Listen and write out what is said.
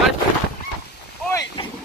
Oi!